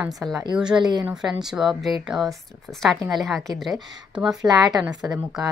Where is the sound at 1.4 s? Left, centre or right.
Centre.